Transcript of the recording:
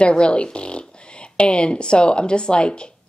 They're really, and so I'm just like,